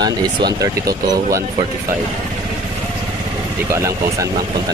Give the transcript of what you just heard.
Is 132 to 145. Hindi ko alam kung saan ang punta.